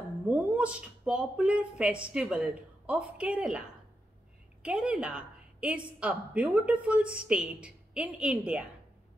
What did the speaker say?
Most popular festival of Kerala. Kerala is a beautiful state in India.